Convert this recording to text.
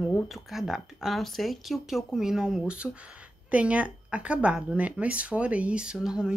Outro cardápio, a não ser que o que eu comi no almoço tenha acabado, né? Mas fora isso, normalmente.